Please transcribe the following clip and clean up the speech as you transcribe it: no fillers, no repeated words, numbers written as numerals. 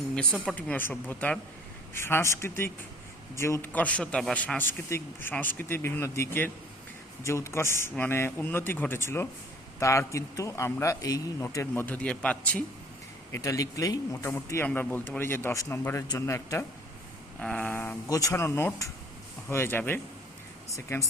মেসোপটেমীয় সভ্যতার সাংস্কৃতিক যে উৎকর্ষতা বা সংস্কৃতির বিভিন্ন দিকের যে উৎকর্ষ মানে উন্নতি ঘটেছিল, তার কিন্তু আমরা এই নোটের মধ্য দিয়ে পাচ্ছি। এটা লিখলেই মোটামুটি আমরা বলতে পারি যে 10 নম্বরের জন্য একটা গোছানো নোট হয়ে যাবে। সেকেন্ড।